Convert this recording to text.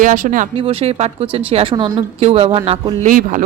আসনে আপনি বসে পাঠ করছেন সে আসন অন্য কেউ ব্যবহার না করলেই ভালো।